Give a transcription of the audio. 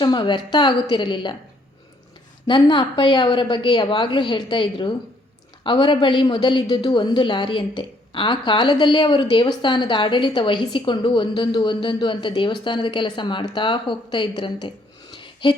ವ್ಯರ್ಥ ಆಗುತ್ತಿರಲಿಲ್ಲ. ನನ್ನ ಅಪ್ಪಯ್ಯ ಅವರ ಬಗ್ಗೆ ಯಾವಾಗಲೂ ಹೇಳ್ತಾ ಇದ್ದರು, ಅವರ ಬಳಿ ಮೊದಲಿದ್ದುದು ಒಂದು ಲಾರಿಯಂತೆ. ಆ ಕಾಲದಲ್ಲೇ ಅವರು ದೇವಸ್ಥಾನದ ಆಡಳಿತ ವಹಿಸಿಕೊಂಡು ಒಂದೊಂದು ಒಂದೊಂದು ಅಂತ ದೇವಸ್ಥಾನದ ಕೆಲಸ ಮಾಡ್ತಾ ಹೋಗ್ತಾ ಇದ್ರಂತೆ.